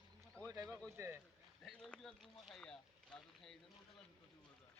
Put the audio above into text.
ওই ড্রাইভার কইতে? ড্রাইভার বিরাট ঘুমা খাইয়া, বাজার খাইয়া, যেন ওটা।